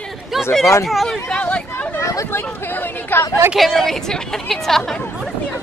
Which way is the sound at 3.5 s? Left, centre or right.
Centre.